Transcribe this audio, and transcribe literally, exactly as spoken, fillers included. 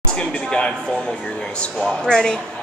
It's gonna be the guy in formal gear doing squats. Ready.